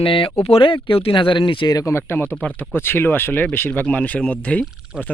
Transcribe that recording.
উপরে, কেউ 3000-এর নিচে, এরকম একটা মত পার্থক্য ছিল আসলে বেশিরভাগ মানুষের মধ্যেই। অর্থাৎ।